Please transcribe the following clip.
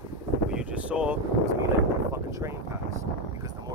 What you just saw was me letting that fucking train pass. Because the more